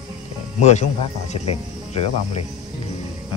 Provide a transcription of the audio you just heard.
Mưa xuống phát họ xịt liền, rửa bông liền.